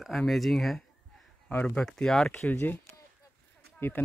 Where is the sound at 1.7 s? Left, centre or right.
Centre.